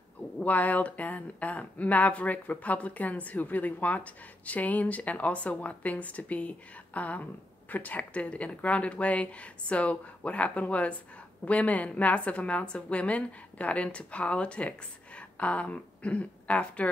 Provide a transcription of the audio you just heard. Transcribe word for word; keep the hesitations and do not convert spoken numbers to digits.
Wild and uh, maverick Republicans who really want change and also want things to be um, protected in a grounded way. So what happened was women, massive amounts of women, got into politics um, after.